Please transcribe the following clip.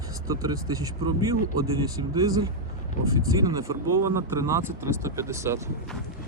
130 тисяч пробігу, 1,7 дизель, офіційно не фарбована, 13 350.